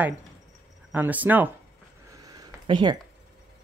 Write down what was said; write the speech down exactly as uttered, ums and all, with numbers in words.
On the snow. Right here.